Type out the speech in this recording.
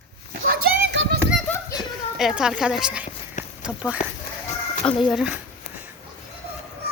Hakemin kafasına top geliyor. Evet arkadaşlar. Topu alıyorum.